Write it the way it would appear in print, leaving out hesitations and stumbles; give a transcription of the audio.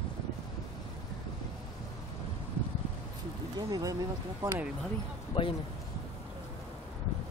Ya mi va, mi va, kone vi bhavi. Vaya ne.